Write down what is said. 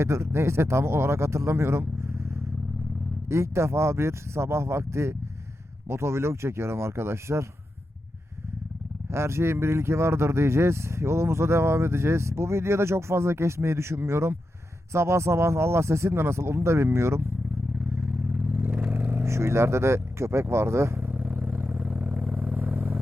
Neyse, tam olarak hatırlamıyorum. İlk defa bir sabah vakti motovlog çekiyorum arkadaşlar. Her şeyin bir ilki vardır diyeceğiz. Yolumuza devam edeceğiz. Bu videoda çok fazla kesmeyi düşünmüyorum. Sabah sabah Allah sesim de nasıl onu da bilmiyorum. Şu ileride de köpek vardı.